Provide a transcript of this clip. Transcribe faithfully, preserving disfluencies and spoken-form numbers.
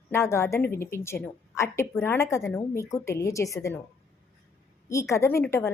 నా గాథను వినిపించెను. అట్టి పురాణ కథను మీకు తెలియజేసెదను. ఈ కథ వినుట వలన.